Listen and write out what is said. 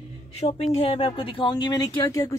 Shopping है, मैं आपको दिखाऊंगी मैंने क्या क्या कुछ।